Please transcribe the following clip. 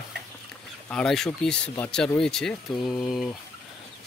250 piece বাচ্চা রয়েছে। তো।